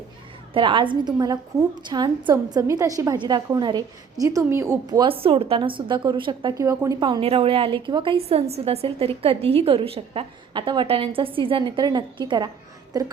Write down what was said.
तर आज मी तुम्हाला खूप छान चमचमीत अशी भाजी दाखवणार आहे, जी तुम्ही उपवास सोडताना सुद्धा करू शकता किंवा कोणी पाहुणे रावळे आले किंवा काही सणसूद असेल तरी कधीही करू शकता. आता वाटाण्यांचा सीझन आहे तर नक्की करा. तर.